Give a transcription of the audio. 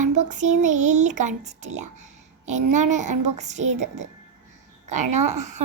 Unbox ചെയ്യുന്ന ഏലിൽ കാണിച്ചിട്ടില്ല. എന്നാണ് അൺബോക്സ് ചെയ്തത്. കാരണം.